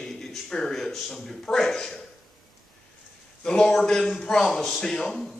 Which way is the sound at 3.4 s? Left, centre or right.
Centre.